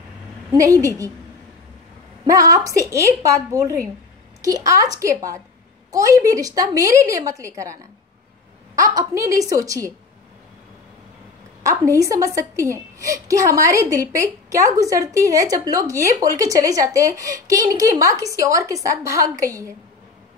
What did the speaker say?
नहीं दीदी, मैं आपसे एक बात बोल रही हूँ कि आज के बाद कोई भी रिश्ता मेरे लिए मत लेकर आना। आप अपने लिए सोचिए। आप नहीं समझ सकती हैं कि हमारे दिल पे क्या गुजरती है जब लोग ये बोल के चले जाते हैं कि इनकी माँ किसी और के साथ भाग गई है।